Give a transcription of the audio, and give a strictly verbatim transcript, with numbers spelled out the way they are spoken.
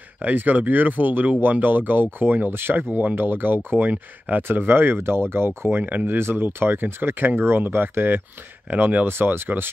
Uh, he's got a beautiful little one dollar gold coin, or the shape of one dollar gold coin, uh, to the value of a dollar gold coin, and it is a little token. It's got a kangaroo on the back there, and on the other side it's got a